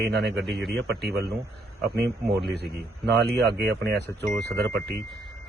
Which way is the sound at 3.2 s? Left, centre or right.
Right.